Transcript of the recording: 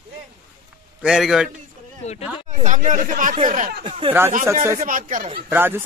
Very good. सामने वाले से बात कर रहा है। Raju success. से बात कर रहा है। राजू।